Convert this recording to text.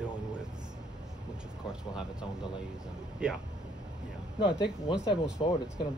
Dealing with. Which of course will have its own delays and. Yeah. No, I think once that moves forward, it's gonna.